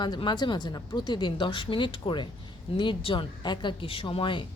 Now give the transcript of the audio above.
মাঝে মাঝে না, প্রতিদিন 10 মিনিট করে নির্জন একাকী সময়ে।